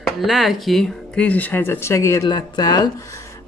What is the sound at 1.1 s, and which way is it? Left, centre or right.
Speech, left.